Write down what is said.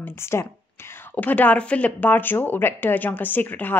Mynstep. U Phadar Philip Barjo, u Rector jong ka Sacred Heart.